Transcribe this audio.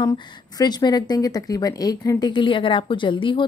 हम फ्रिज में रख देंगे तकरीबन 1 घंटे के लिए। अगर आपको जल्दी हो।